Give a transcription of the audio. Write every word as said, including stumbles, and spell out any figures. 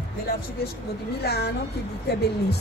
Dell'Arcivescovo di Milano che, che è bellissima.